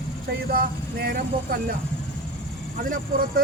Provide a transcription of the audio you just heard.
ചെയ്ത നേരം പോക്കല്ല. അതിനപ്പുറത്ത്.